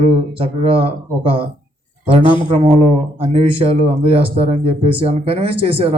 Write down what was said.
చక్కగా ఒక పరిణామ క్రమంలో అన్ని విషయాలు అందజేస్తారని చెప్పేసి వాళ్ళని కన్విన్స్ చేశారు.